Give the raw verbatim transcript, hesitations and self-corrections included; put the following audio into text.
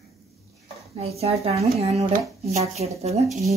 നൈസായിട്ടാണ് ഞാനിവിടെ ഉണ്ടാക്കിയെടുത്തത്. ഇനി.